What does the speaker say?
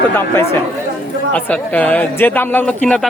দাম পাইছেন। আচ্ছা, যে দাম লাগলো কিনা দাম।